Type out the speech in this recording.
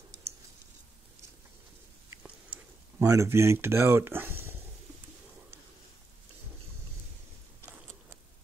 Might have yanked it out.